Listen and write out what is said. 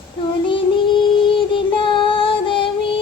துளி நீரில்லாத.